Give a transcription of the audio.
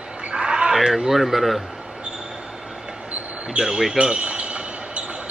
Aaron Gordon better wake up.